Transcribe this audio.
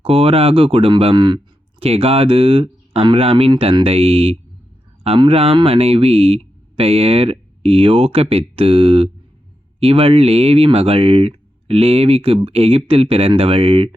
கோராகு குடும்பம். கெகாது அம்ராமின் தந்தை. அம்ராம் மனைவி பெயர் யோகபெத்து. இவள் லேவி மகள். லேவிக்கு எகிப்தில் பிறந்தவள்.